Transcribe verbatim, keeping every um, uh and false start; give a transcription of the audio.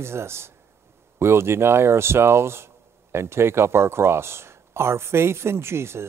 Jesus. We will deny ourselves and take up our cross. Our faith in Jesus.